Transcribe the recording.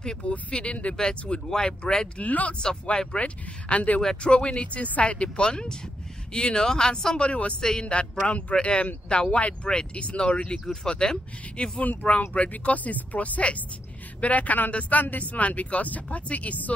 People feeding the birds with white bread, loads of white bread, and they were throwing it inside the pond, you know. And somebody was saying that brown bread, that white bread is not really good for them, even brown bread, because it's processed. But I can understand this man, because chapati is so